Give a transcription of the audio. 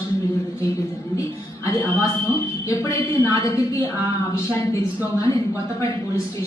మీడియాలో చేయడం జరిగింది. అది అవాస్తవం. ఎప్పుడైతే నా దగ్గరికి ఆ విషయాన్ని తెలుసుకోగానే నేను కొత్తపేట పోలీస్ స్టేషన్.